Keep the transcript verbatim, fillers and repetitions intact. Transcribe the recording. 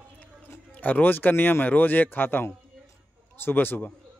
और रोज़ का नियम है, रोज़ एक खाता हूँ सुबह सुबह।